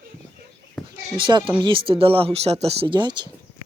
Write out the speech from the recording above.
Гусятам їсти дала, гусята сидять.